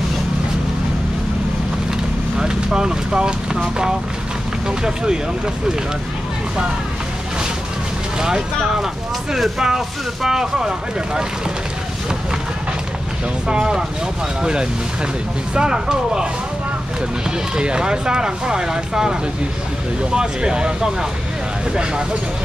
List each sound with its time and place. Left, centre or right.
2.3 s speech: centre
3.5 s speech: centre
9.3 s speech: centre
13.5 s speech: centre
17.6 s speech: right